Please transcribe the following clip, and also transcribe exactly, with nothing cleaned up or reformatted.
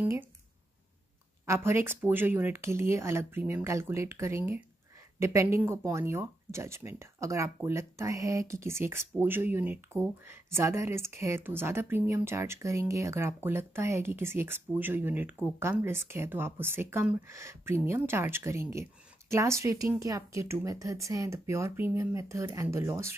आप हर exposure unit के लिए अलग प्रीमियम कैलकुलेट करेंगे depending upon your judgement. अगर आपको लगता है कि किसी एक्सपोजर यूनिट को ज़्यादा रिस्क है तो ज़्यादा प्रीमियम चार्ज करेंगे। अगर आपको लगता है कि किसी एक्सपोजर यूनिट को कम रिस्क है तो आप उससे कम प्रीमियम चार्ज करेंगे। क्लास रेटिंग के आपके टू मेथड्स हैं, the pure premium method and the loss।